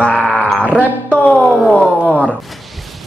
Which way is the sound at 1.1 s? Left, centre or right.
Left.